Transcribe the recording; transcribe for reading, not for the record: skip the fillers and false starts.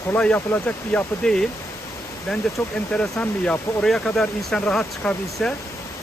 Kolay yapılacak bir yapı değil. Bence çok enteresan bir yapı. Oraya kadar insan rahat çıkabilse.